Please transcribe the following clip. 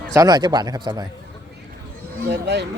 สาวหน่อยจักบาทนะครับสาวหน่อย เปิดไว้